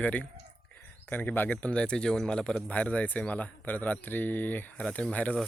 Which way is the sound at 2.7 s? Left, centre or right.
Left.